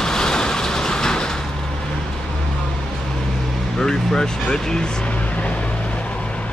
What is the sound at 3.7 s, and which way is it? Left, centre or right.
Speech, centre.